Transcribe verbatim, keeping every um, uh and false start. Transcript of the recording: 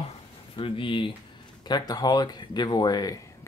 For the Cactaholic giveaway.